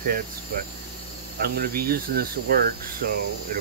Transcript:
Pits, but I'm going to be using this at work, so it'll